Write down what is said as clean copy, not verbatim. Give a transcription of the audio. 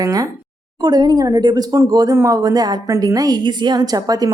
கூடவே நீங்கள் 2 table spoon கோதுமை மாவு வந்து ஆட் பண்ணிட்டீங்கன்னா ஈஸியாக வந்து சப்பாத்தி.